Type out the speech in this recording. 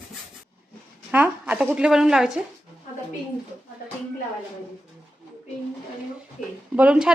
हा, आता कुठले बलून लावायचे? आता पिंक. आता पिंक लावायला पाहिजे. पिंक आणि हे. बलून छान.